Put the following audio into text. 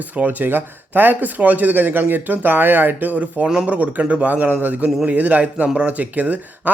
Scroll ചെയ്യുക. താഴേക്ക് scroll ചെയ്ത് കഴിഞ്ഞാൽ ഏറ്റവും താഴെയായിട്ട് ഒരു ഫോൺ നമ്പർ കൊടുക്കേണ്ട ഒരു ഭാഗം കാണാൻ സാധിക്കും. നിങ്ങൾ ഏത് രാജ്യത്തെ നമ്പറാണോ ചെക്ക് ചെയ്തത് ആ.